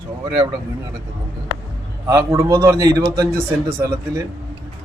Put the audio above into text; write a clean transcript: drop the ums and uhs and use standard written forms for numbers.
ചോര അവിടെ വീണ് കിടക്കുന്നുണ്ട്. ആ കുടുംബം എന്ന് പറഞ്ഞാൽ 25 സെന്റ് സ്ഥലത്തിൽ.